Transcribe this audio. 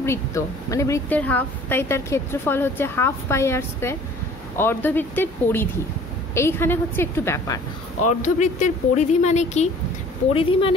বৃত্ত মানে বৃত্তের হাফ, তাই তার ক্ষেত্রফল হচ্ছে হাফ পাই আর স্কোয়ার। অর্ধবৃত্তের পরিধি, এইখানে হচ্ছে একটু ব্যাপার। অর্ধবৃত্তের পরিধি মানে কি? পরিধি মানে